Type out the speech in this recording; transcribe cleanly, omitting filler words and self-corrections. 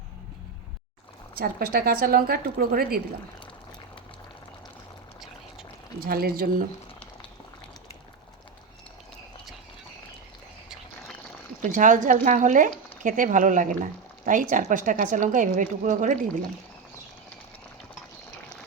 4-5টা কাঁচা লঙ্কা টুকরো করে দিয়ে দিলাম ঝালের জন্য। একটু ঝাল ঝাল না হলে খেতে ভালো লাগে না, তাই 4-5টা কাঁচা লঙ্কা এভাবে টুকরো করে দিয়ে দিলাম।